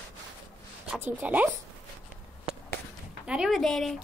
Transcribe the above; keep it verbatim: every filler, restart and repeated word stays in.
Ați înțeles? La revedere!